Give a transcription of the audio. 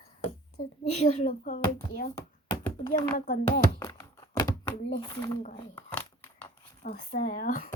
전 이걸로 퍼볼게요. 우리 엄마 건데 몰래 쓰는 거예요. 없어요.